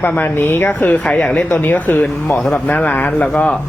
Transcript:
ประมาณนี้ก็คือใครอยากเล่นตัวนี้ก็คือเหมาะสำหรับหน้าร้านแล้วก็